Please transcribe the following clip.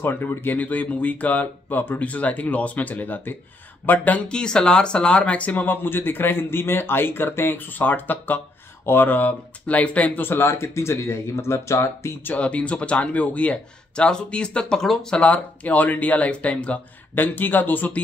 Contribute किया, नहीं तो ये मूवी का producers I think loss में चले जाते। बट डंकी, सलार मैक्सिमम अब मुझे दिख रहा है हिंदी में आई करते हैं 160 तक का, और लाइफ टाइम तो सलार कितनी चली जाएगी, मतलब 395 हो गई है, 430 तक पकड़ो Salaar all India life time का। डंकी का 230।